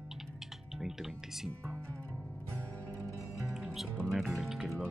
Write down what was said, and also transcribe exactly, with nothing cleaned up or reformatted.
veinte veinticinco. Vamos a ponerle que lo